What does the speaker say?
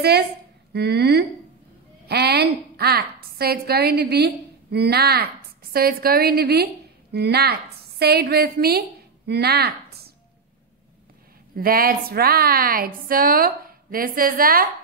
Is N and at. So it's going to be nut. So it's going to be nut. Say it with me, nut. That's right. So this is a